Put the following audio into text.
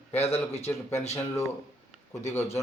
పేదలకు ఇచ్చే పెన్షన్లు కొద్దిగా.